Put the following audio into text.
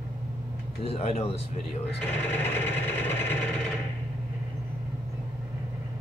I know this video is kind of long, but.